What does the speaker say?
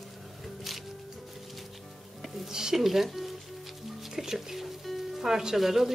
Şimdi küçük parçalar alıyorum.